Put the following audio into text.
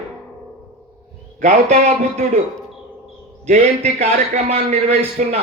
గౌతమ బుద్ధుడు జయంతి కార్యక్రమాన్ని నిర్వహిస్తున్న.